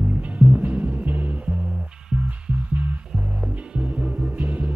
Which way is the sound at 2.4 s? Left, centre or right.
Right.